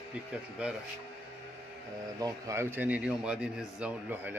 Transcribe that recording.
بيكات البارح. Donc عاوتاني اليوم غادي نهزها ونلوح على.